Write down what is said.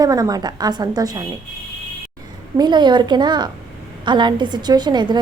అన్నమాట ఆ సంతోషాన్ని. మీలో ఎవరికైనా అలాంటి సిచ్యువేషన్ ఎదురై.